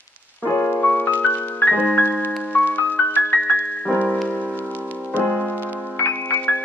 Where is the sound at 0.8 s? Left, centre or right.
Left.